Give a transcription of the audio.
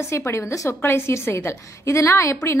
வரிசைப்படி வந்து சொற்களை சீர் செய்தல். இதெல்லாம் எப்படி?